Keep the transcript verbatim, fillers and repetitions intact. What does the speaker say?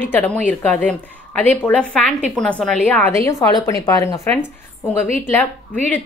தடமும் இருக்காது. அதே போல் fan tip நான் சொன்னேன் இல்லையா, அதையும் ஃபாலோ பண்ணி பாருங்கள் ஃப்ரெண்ட்ஸ். உங்கள் வீட்டில் வீடு